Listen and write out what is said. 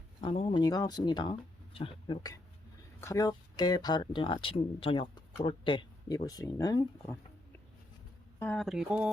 아무 무늬가 없습니다. 자, 이렇게 가볍게 아침 저녁 그럴 때 입을 수 있는 그런. 자, 그리고.